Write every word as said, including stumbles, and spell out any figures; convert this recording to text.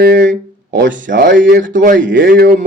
Осяй їх Твоєю.